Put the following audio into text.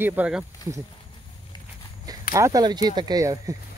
Para acá. Ah, está la bichita aquella.